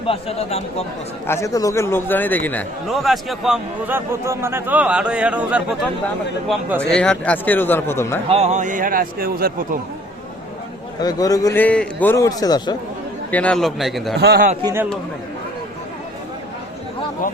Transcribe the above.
বাচ্চাটার দাম কম করছে। আজকে তো লোকের লোকজনই দেখি না। লোক আজকে কম, রোজার প্রথম মানে তো আরো এই হাট রোজার প্রথম, দাম একটু কম করছে। এই হাট আজকে রোজার প্রথম না? হ্যাঁ, এই হাট আজকে রোজার প্রথম। তবে গরুগুলি গরু উঠছে দর্শক, কেনার লোক নাই কিন্তু হাটে। হ্যাঁ, কিনার লোক নাই।